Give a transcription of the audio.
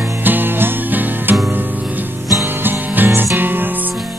(no speech)